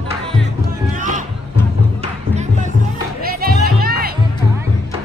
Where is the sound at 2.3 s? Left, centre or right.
Centre.